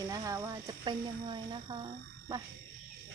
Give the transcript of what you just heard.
นะคะ ว่าจะเป็นยังไงนะคะไป